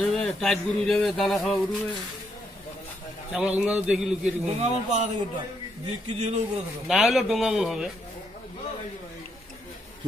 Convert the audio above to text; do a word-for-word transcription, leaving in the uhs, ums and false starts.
Tight গরু যাবে, দানা খাওয়া গরু, চামড়া গুলো দেখি লুকিয়ে না হলেও ডোঙ্গামন হবে।